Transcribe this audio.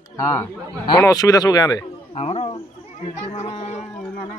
ହଁ। କ'ଣ ଅସୁବିଧା ସବୁ ଗାଁରେ? ଆମର ମାନେ।